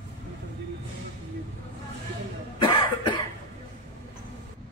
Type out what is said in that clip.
이 전지를 사용할 준비.